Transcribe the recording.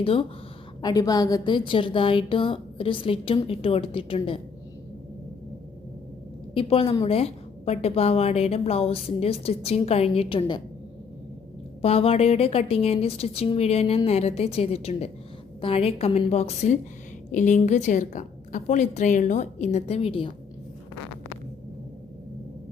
അടിഭാഗത്ത് ചെറുതായിട്ട് ഒരു സ്ലിറ്റും ഇട്ട് കൊടുത്തിട്ടുണ്ട്. ഇപ്പോൾ നമ്മുടെ പട്ടുപാവാടയുടെ ബ്ലൗസിന്റെ സ്റ്റിച്ചിങ് കഴിഞ്ഞിട്ടുണ്ട്. പാവാടയുടെ cutting and stitching video ഞാൻ നേരത്തെ ചെയ്തിട്ടുണ്ട്. താഴെ കമൻറ്റ് ബോക്സിൽ ലിങ്ക് ചേർക്കാം. അപ്പോൾ ഇത്രയേ ഉള്ളൂ ഇന്നത്തെ വീഡിയോ.